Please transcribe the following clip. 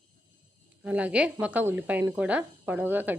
అలాగే ఒక ఉల్లిపాయను కూడా పొడవుగా కట్.